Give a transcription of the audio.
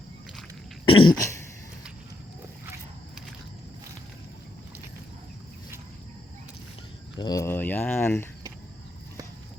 So, yan.